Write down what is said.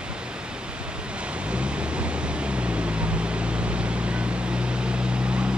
(no speech)